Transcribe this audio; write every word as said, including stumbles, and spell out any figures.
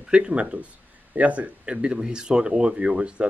Predictive methods, just a, a bit of a historical overview is that.